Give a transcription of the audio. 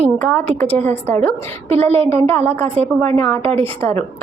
ఇంకా తిక్క చేసేస్తాడు. పిల్లలు ఏంటంటే అలా కాసేపు వాడిని ఆటాడిస్తారు.